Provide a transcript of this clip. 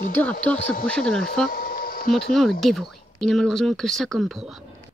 Les deux raptors s'approcha de l'alpha pour maintenant le dévorer. Il n'a malheureusement que ça comme proie.